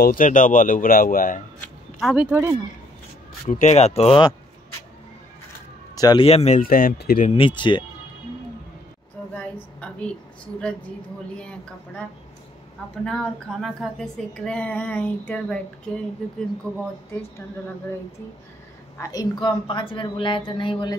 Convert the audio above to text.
बहुत डबल उभरा हुआ है। अभी थोड़ी ना टूटेगा तो। चलिए मिलते हैं फिर नीचे। तो गाइस अभी सूरज जी धो लिए हैं कपड़ा अपना और खाना खा के सेक रहे हैं हीटर बैठ के, क्योंकि इनको बहुत तेज ठंड लग रही थी। इनको हम 5 बार बुलाए तो नहीं बोले।